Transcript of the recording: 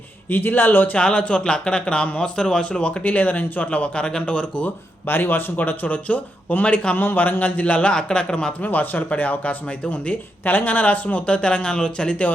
ఈ జిల్లాల్లో చాలా చోట్ల అక్కడక్కడ మోస్తరు వర్షాలు, ఒకటి లేదా రెండు చోట్ల ఒక అరగంట వరకు భారీ వర్షం కూడా చూడొచ్చు. ఉమ్మడి ఖమ్మం, వరంగల్ జిల్లాల్లో అక్కడక్కడ మాత్రమే వర్షాలు పడే అవకాశం అయితే ఉంది. తెలంగాణ రాష్ట్రం ఉత్తర తెలంగాణలో చలి తీవ్రత.